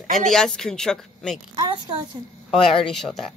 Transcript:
And the ice cream truck make. And a skeleton. Oh, I already showed that.